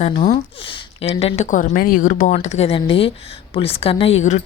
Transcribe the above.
ఏంటంటే కొరమేను ఇగురు బాగుంటుంది కదండి, పులుసు కన్నా ఇగురు.